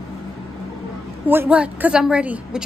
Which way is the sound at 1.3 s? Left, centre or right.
Centre.